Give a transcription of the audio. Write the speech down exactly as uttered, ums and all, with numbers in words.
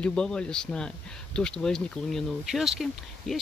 Любовались на то, что возникло у нее на участке. Я